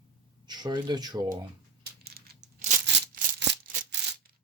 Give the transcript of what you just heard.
Що й до чого?